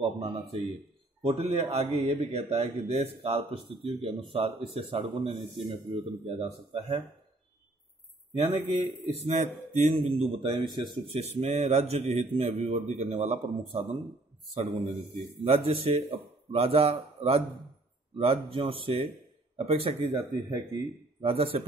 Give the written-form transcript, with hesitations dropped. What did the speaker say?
को अपनाना चाहिए। कौटिल्य आगे ये भी कहता है कि देश काल परिस्थितियों के अनुसार इसे षाडगुण्य नीति में परिवर्तन किया जा सकता है। यानी कि इसने तीन बिंदु बताए विशेष रूप से। इसमें राज्य के हित में अभिवृद्धि करने वाला प्रमुख साधन षड्गुण्य नीति। राज्यों से अपेक्षा की जाती है कि राजा से।